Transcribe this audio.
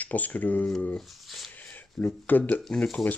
Je pense que le code ne correspond.